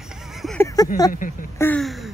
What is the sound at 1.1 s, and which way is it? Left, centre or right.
Speech, left.